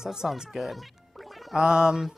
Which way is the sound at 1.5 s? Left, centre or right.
Centre.